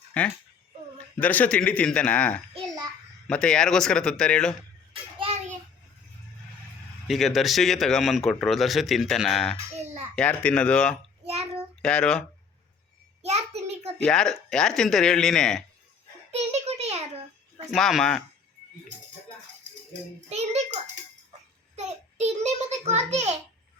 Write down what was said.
ಹಾಂ, ದರ್ಶ ತಿಂಡಿ ತಿಂತಾನಾ? ಇಲ್ಲ. ಮತ್ತೆ ಯಾರಿಗೋಸ್ಕರ ತತ್ತಾರೆ ಹೇಳು? ಯಾರಿಗೆ? ಈಗ ದರ್ಶಿಗೆ ತಗೊಂಬಂದು ಕೊಟ್ಟರು, ದರ್ಶು ತಿಂತಾನ? ಇಲ್ಲ. ಯಾರು ತಿನ್ನೋದು? ಯಾರು? ಯಾರು? ಯಾರು ತಿಂಡಿ ಕೊಟ್ಟು? ಯಾರು ಯಾರು ತಿಂತಾರೆ ಹೇಳು ನೀನೇ. ತಿಂಡಿ ಕೊಟ್ಟು ಯಾರು? ಮಾಮ. ತಿಂಡಿ ಮತ್ತೆ ಕೋತಿ.